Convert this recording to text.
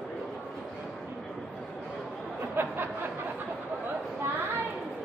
Nein!